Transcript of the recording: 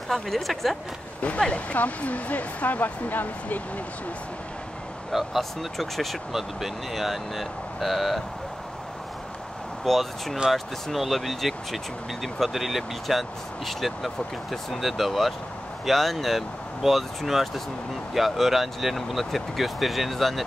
Kahveleri çok güzel. Böyle. Kampüsümüze Starbucks'ın gelmesiyle ilgili ne düşünüyorsun? Ya aslında çok şaşırtmadı beni yani Boğaziçi Üniversitesi'nin olabilecek bir şey. Çünkü bildiğim kadarıyla Bilkent İşletme Fakültesi'nde de var. Yani Boğaziçi Üniversitesi'nin ya öğrencilerinin buna tepki göstereceğini zannetmiyorum.